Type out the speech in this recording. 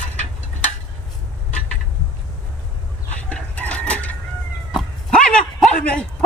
High.